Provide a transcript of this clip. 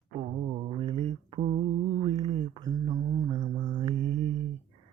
പൂവിളി പൂവിളി പൊന്നോണമായി.